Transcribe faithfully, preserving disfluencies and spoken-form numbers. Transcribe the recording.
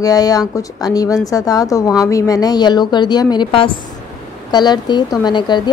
गया या कुछ अनइवन सा था तो वहाँ भी मैंने येलो कर दिया। मेरे पास कलर थे तो मैंने कर दिया।